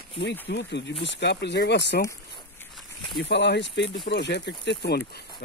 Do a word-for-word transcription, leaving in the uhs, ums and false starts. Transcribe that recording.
No intuito de buscar a preservação e falar a respeito do projeto arquitetônico.